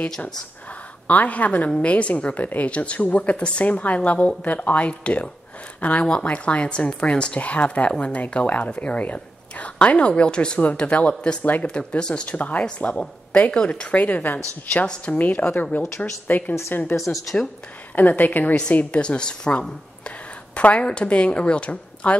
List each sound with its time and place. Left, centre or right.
1.0 s a woman's voice: left
12.4 s a woman's voice: left
14.0 s a woman's voice: left